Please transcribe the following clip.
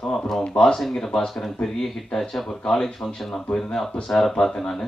அப்புறம் பாஸ் என்கிற பாஸ்கரன் பெரிய ஹிட் ஆச்சு. அப்புறம் காலேஜ் ஃபங்க்ஷன் நான் போயிருந்தேன். அப்போ சாரை பார்த்தேன் நான்.